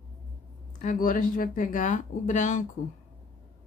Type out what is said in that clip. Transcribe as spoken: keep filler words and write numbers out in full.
Agora, a gente vai pegar o branco.